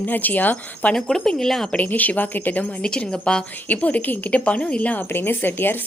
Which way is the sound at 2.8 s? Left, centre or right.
Centre.